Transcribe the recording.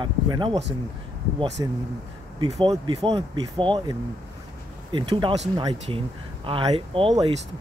When I was in before in 2019, I always